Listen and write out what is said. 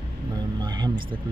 My hand mistake.